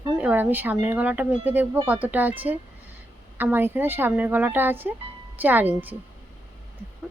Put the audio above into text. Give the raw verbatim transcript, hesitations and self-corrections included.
এবার আমি সামনের গলাটা মেপে দেখব কতটা আছে। আমার এখানে সামনের গলাটা আছে চার ইঞ্চি। দেখুন।